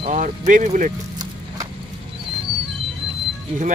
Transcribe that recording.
और baby bullet. ये।